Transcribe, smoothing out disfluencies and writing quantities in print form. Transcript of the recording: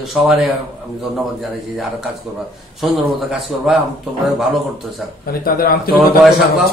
সবারই আমি ধন্যবাদ জানাইছি যে আরো কাজ করবা, সুন্দর মতো কাজ করবা, তোমরা ভালো করতে চাও, মানে তাদের আন্তরিকতা। বয়স।